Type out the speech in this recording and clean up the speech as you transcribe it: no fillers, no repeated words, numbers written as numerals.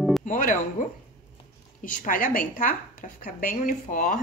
Morango. Espalha bem, tá? Pra ficar bem uniforme.